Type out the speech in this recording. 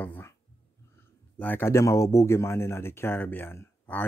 Like a dem a boogeyman in the Caribbean. Or